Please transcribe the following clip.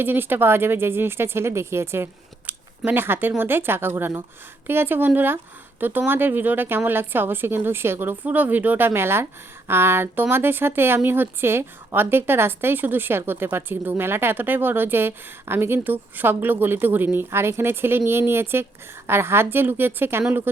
জিনিসটা পাওয়া যাবে যে জিনিসটা ছেলে দেখিয়েছে, মানে হাতের মধ্যে চাকা ঘোরানো। ঠিক আছে বন্ধুরা, তো তোমাদের ভিডিওটা কেমন লাগছে অবশ্যই কিন্তু শেয়ার করো, পুরো ভিডিওটা মেলার। আর তোমাদের সাথে আমি হচ্ছে অর্ধেকটা রাস্তাই শুধু শেয়ার করতে পারছি, কিন্তু মেলাটা এতটাই বড় যে আমি কিন্তু সবগুলো গলিতে ঘুরিনি। আর এখানে ছেলে নিয়ে নিয়েছে, আর হাত যে লুকিয়েছে, কেন লুকোচ্ছে?